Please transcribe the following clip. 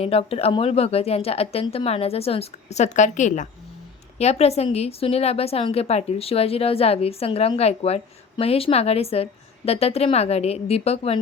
Doctor Amol Bhagat यांचा अत्यंत मानाचा सत्कार केला. या प्रसंगी सुनील आबा साळुंखे पाटील, शिवाजीराव जावीर, संग्राम गायकवाड, महेश माघाडे सर, दत्तात्रय माघाडे, दीपक.